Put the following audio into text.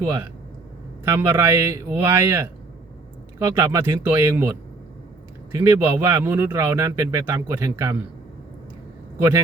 ชั่ว ทำอะไรไว้ ก็กลับมาถึงตัวเองหมด ถึงได้บอกว่ามนุษย์เรานั้นเป็นไปตามกฎแห่งกรรม กฎแห่ง